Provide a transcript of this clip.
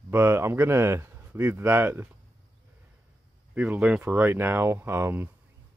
But I'm gonna leave it alone for right now.